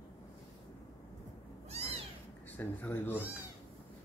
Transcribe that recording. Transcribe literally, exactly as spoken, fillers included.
استني تاخدي دورك.